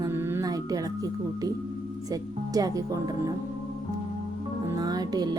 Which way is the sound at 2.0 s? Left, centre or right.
Centre.